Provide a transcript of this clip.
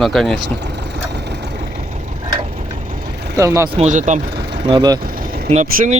Конечно. Та в нас може там треба на пшеницю.